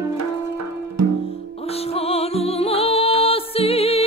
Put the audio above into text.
Աշխարհում։